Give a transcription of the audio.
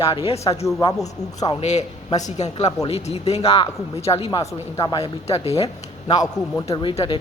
ရတယ်။ Sergio Ramos ဦးဆောင်တဲ့ Mexican Club ပေါ့လေ။ဒီအသင်းကအခု Major League မှာဆိုရင် Inter Miami တက်တယ်။နောက်အခု Monterrey တက်တယ်။